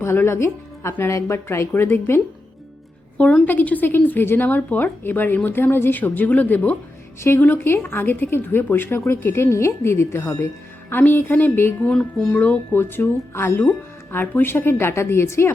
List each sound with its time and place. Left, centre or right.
0.0 s speech: left
3.4 s speech: left
11.9 s speech: centre
12.8 s speech: left